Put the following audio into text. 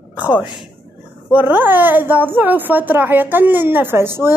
خوش. والرئة إذا ضعفت راح يقل النفس.